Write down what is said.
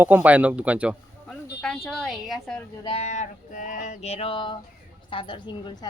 Okom payen nok dukan so? Ngoluk dukan so ege gasor jura, odokké gero, sador, single sador.